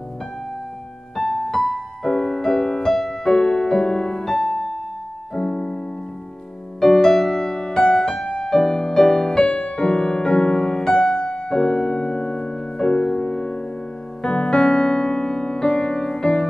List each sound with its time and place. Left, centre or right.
1.1 s music: centre
4.3 s music: centre
5.3 s music: centre
6.8 s music: centre